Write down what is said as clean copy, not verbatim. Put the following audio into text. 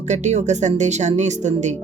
ఒక్కటి ఒక సందేశాన్ని ఇస్తుంది.